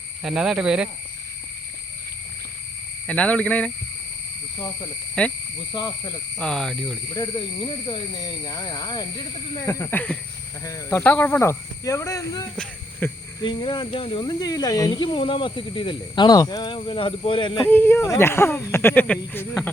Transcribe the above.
എന്നാ പേര്? എന്നാന്ന് വിളിക്കണേ? ഏ? ആ, അടിപൊളി. ഇവിടെ എടുത്തോ, ഇങ്ങനെ എടുത്തോ. ഞാൻ എന്റെ എടുത്തിട്ടുണ്ടായിരുന്നു. തൊട്ടാ കുഴപ്പമുണ്ടോ? എവിടെ എന്ത് ഇങ്ങനെ കാണിച്ചാൽ മതി, ഒന്നും ചെയ്യില്ല. എനിക്ക് മൂന്നാം മാസത്തിൽ കിട്ടിയതല്ലേ. ആണോ? ഞാൻ പിന്നെ അതുപോലെ തന്നെ.